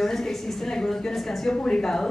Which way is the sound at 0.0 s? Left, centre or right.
Centre.